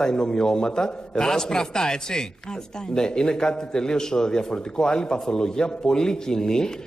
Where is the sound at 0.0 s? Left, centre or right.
Centre.